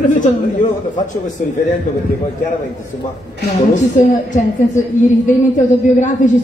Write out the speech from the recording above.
Io faccio questo riferimento perché poi chiaramente, insomma, No, non ci sono, cioè nel senso, i riferimenti autobiografici.